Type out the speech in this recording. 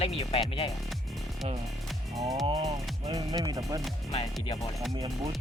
แรกมีอยู่8ไม่ใช่เหรอ เออ อ๋อ ไม่มี double ไม่ทีเดียวพอแล้ว อ๋อมี ambush.